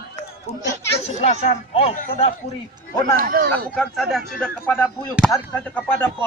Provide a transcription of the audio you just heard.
Untuk kesebelasan All Sodapuri. Bonang lakukan saja sudah kepada Buyung, tarik saja kepada.